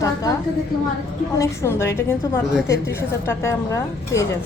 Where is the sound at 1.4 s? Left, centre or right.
Centre.